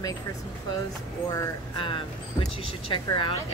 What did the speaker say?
Make her some clothes, or which you should check her out.